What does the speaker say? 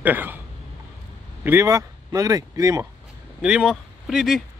Evo. Greva? No, gre, gremo. Gremo, pridi.